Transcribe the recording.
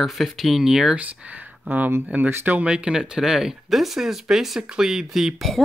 Or 15 years, and they're still making it today. This is basically the